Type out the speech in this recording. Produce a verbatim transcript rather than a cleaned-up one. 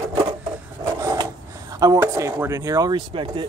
I won't skateboard in here. I'll respect it.